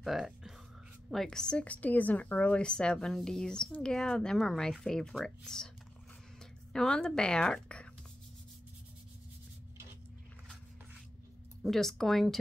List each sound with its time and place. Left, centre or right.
0.0 s music: centre
1.1 s a woman's voice: centre
6.7 s speech: centre
11.6 s a woman's voice: centre